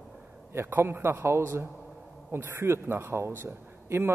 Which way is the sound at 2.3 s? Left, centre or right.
Right.